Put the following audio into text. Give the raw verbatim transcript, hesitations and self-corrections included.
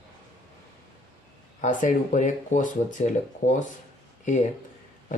આ સાઈડ ઉપર એક કોસ વધશે એટલે કોસ એ.